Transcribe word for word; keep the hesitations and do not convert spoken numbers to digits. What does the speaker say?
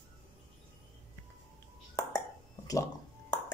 اطلع.